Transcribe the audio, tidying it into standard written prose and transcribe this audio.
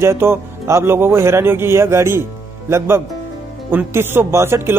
जाए तो आप लोगों को हैरानी होगी, यह गाड़ी लगभग 2962 किलो।